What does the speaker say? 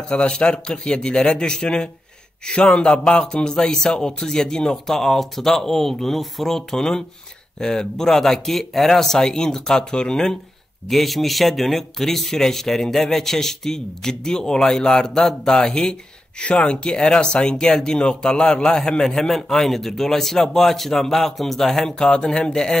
Arkadaşlar 47'lere düştüğünü, şu anda baktığımızda ise 37.6'da olduğunu Froto'nun buradaki RSI indikatörünün geçmişe dönük kriz süreçlerinde ve çeşitli ciddi olaylarda dahi şu anki RSI'nin geldiği noktalarla hemen hemen aynıdır. Dolayısıyla bu açıdan baktığımızda hem kağıdın hem de